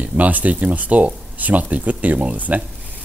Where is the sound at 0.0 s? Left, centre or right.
Right.